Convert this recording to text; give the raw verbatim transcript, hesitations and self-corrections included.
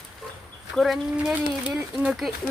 കുറഞ്ഞ രീതിയിൽ നിങ്ങൾക്ക്.